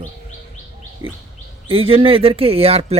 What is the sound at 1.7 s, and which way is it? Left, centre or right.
Speech, right.